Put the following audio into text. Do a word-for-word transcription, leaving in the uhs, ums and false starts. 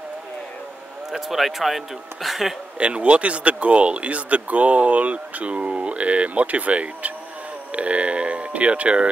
That's what I try and do. And what is the goal? Is the goal to uh, motivate uh, theater?